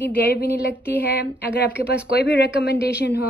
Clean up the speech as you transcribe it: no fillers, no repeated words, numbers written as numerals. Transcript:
देर भी नहीं लगती है। अगर आपके पास कोई भी रिकमेंडेशन हो।